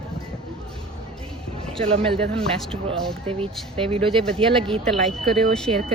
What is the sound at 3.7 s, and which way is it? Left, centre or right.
Speech, centre.